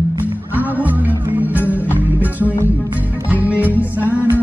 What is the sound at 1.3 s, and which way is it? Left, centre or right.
Music, right.